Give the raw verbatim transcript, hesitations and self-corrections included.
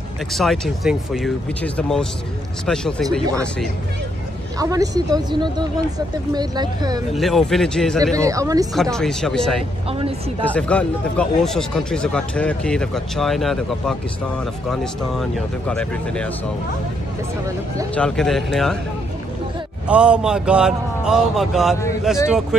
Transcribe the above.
Exciting thing for you? Which is the most special thing that you want to see? I want to see those, you know, the ones that they've made like um, Little villages and little the village- I wanna see that. countries, Shall we say? Yeah, I want to see that. Because they've got they've got all sorts of countries. They've got Turkey, they've got China, they've got Pakistan, Afghanistan. You know, they've got everything here. So Let's have a look. Yeah. چل کے دیکھنے آ۔ Oh my God! Oh my God! Let's do a quick.